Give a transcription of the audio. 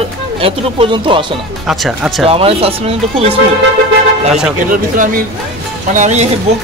এতটুকু পর্যন্ত আসে না। আচ্ছা আচ্ছা। তো আমার সাসপেনশনটা খুব স্মুথ। আচ্ছা। এটার ভিতরে আমি বলতে